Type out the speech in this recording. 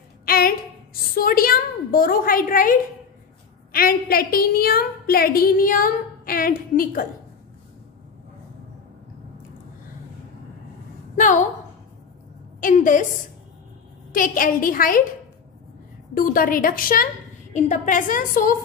and sodium borohydride and platinum, palladium and nickel. Now in this, take aldehyde, do the reduction in the presence of